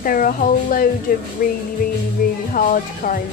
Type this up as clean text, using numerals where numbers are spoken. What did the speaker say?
There are a whole load of really, really, really hard climbs.